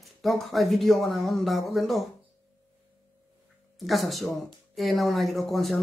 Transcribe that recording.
Donc, hay vidéo wona on ndaarɗo ɓen ɗo. Gasa si on e nawnaaji ɗo concerne.